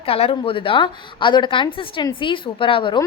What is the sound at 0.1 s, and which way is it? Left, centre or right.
A woman's voice, left.